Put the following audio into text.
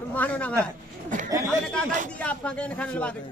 मानो ना महाराज। हमने का कही दी आपका के इनखा लवा दे।